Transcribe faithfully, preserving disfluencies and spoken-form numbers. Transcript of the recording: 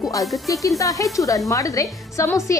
ಅಗತ್ಯಕ್ಕಿಂತ ಹೆಚ್ಚು ರನ್ ಮಾಡಿದ್ರೆ ಸಮಸ್ಯೆ.